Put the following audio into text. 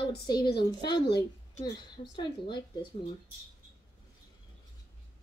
Would save his own family. I'm starting to like this more.